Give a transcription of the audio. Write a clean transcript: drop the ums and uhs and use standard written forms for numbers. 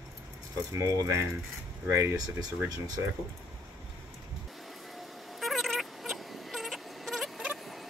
So it's more than the radius of this original circle.